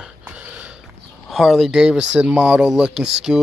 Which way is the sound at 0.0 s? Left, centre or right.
Centre.